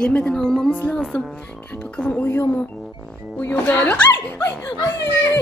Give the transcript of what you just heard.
Yemeden almamız lazım. Gel bakalım uyuyor mu? Uyuyor galiba. Ay ay ay.